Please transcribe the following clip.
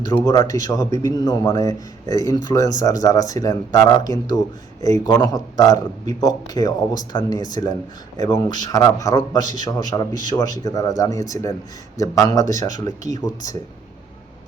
ধ্রুব রাঠি সহ বিভিন্ন মানে ইনফ্লুয়েন্সার যারা ছিলেন, তারা কিন্তু এই গণহত্যার বিপক্ষে অবস্থান নিয়েছিলেন এবং সারা ভারতবাসী সহ সারা বিশ্ববাসীকে তারা জানিয়েছিলেন যে বাংলাদেশে আসলে কি হচ্ছে।